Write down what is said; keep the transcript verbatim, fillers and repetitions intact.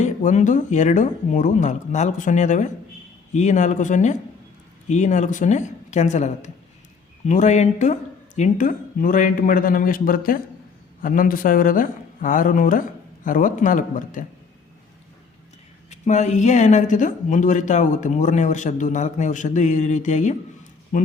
ಒಂದು, ಎರಡು, ಮೂರು, ನಾಲ್ಕು, ನಾಲ್ಕು ಸೊನ್ನೆ ಇದಾವೆ. ಈ ನಾಲ್ಕು ಸೊನ್ನೆ, ಈ ನಾಲ್ಕು ಸೊನ್ನೆ ಕ್ಯಾನ್ಸಲ್ ಆಗುತ್ತೆ. ನೂರ ಎಂಟು ಇಂಟು ನೂರ ಎಂಟು ಮಾಡಿದ ನಮಗೆ ಎಷ್ಟು ಬರುತ್ತೆ? ಹನ್ನೊಂದು ಸಾವಿರದ ಆರುನೂರ ಅರವತ್ತ್ನಾಲ್ಕು ಬರುತ್ತೆ. ಹೀಗೆ ಏನಾಗ್ತಿದ್ದು ಮುಂದುವರಿತಾ ಹೋಗುತ್ತೆ. ಮೂರನೇ ವರ್ಷದ್ದು, ನಾಲ್ಕನೇ ವರ್ಷದ್ದು, ಈ ರೀತಿಯಾಗಿ.